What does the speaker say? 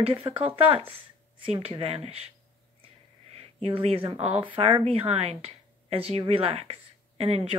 Difficult thoughts seem to vanish. You leave them all far behind as you relax and enjoy.